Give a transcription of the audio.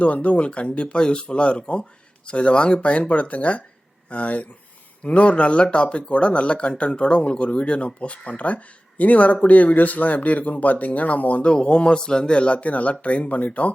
வந்து உங்களுக்கு கண்டிப்பாக யூஸ்ஃபுல்லாக இருக்கும். ஸோ இதை வாங்கி பயன்படுத்துங்க. இன்னொரு நல்ல டாப்பிக்கோட நல்ல கண்டென்ட்டோட உங்களுக்கு ஒரு வீடியோ நான் போஸ்ட் பண்ணுறேன். இனி வரக்கூடிய வீடியோஸ்லாம் எப்படி இருக்குன்னு பார்த்தீங்கன்னா, நம்ம வந்து ஹோமர்ஸ்லேருந்து எல்லாத்தையும் நல்லா ட்ரெயின் பண்ணிட்டோம்.